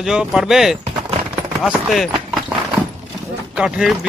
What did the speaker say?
পারবে? আস্তে কাঠের।